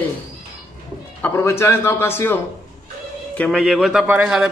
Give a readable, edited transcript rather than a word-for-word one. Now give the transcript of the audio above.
Aprovechar esta ocasión que me llegó esta pareja de